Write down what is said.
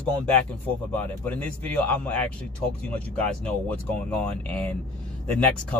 Going back and forth about it. But in this video, I'm gonna actually talk to you and let you guys know what's going on and the next couple.